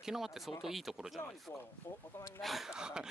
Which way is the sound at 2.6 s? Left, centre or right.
Centre.